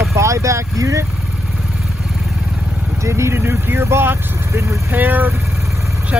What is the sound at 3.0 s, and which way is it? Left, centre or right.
Speech, right.